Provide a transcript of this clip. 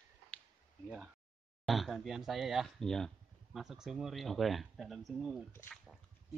Ya. Gantian saya ya. Iya. Masuk sumur ya. Oke. Dalam sumur.